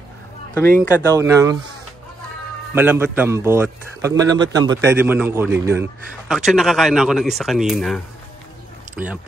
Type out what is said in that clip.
Tumingin ka daw ng malambot-lambot. Pag malambot-lambot, pwede mo nang kunin yun. Actually, nakakain na ako ng isa kanina. Ayan.